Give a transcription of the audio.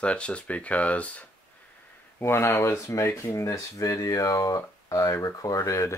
That's just because when I was making this video, I recorded